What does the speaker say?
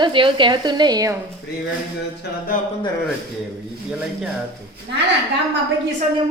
એવું કઈ હતું નહીં એમ. પ્રી વેડિંગ છેલ્લા 10-15 વર્ષથી આવ્યું, એ પેલા ક્યાં હતું? ના ના, ગામમાં બગીચો ને.